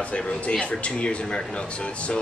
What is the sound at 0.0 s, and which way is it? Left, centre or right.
Speech, left.